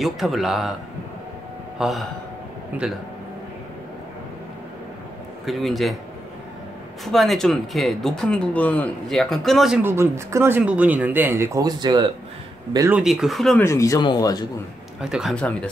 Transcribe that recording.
2옥타브 라. 아, 힘들다. 그리고 이제 후반에 좀 이렇게 높은 부분, 이제 약간 끊어진 부분이 있는데, 이제 거기서 제가 멜로디 그 흐름을 좀 잊어먹어가지고, 하여튼 감사합니다.